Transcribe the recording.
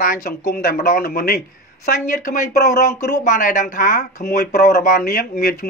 ដាញសង្គមតែម្ដងនៅមុននេះ។ សាច់ញាតិក្មេងប្រុសរងគ្រោះបានឲ្យដឹងថា ក្មួយប្រុសរបស់នាងមានឈ្មោះ